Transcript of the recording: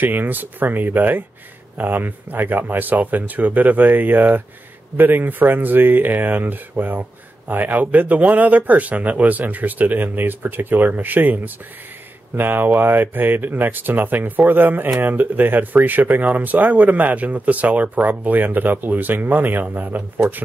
Machines from eBay. I got myself into a bit of a bidding frenzy, and, well, I outbid the one other person that was interested in these particular machines. Now, I paid next to nothing for them, and they had free shipping on them, so I would imagine that the seller probably ended up losing money on that, unfortunately.